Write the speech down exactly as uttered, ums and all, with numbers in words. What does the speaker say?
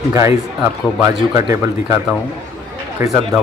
Guys आपको बाजू का टेबल दिखाता हूँ कैसा।